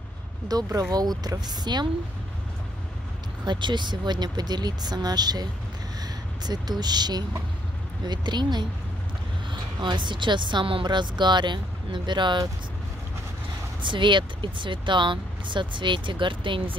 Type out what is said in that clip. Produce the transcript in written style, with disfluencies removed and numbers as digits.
Доброго утра всем! Хочу сегодня поделиться нашей цветущей витриной. Сейчас в самом разгаре набирают цвет и цвета соцветия гортензии.